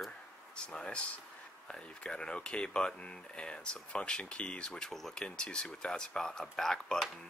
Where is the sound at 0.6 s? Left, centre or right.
Centre.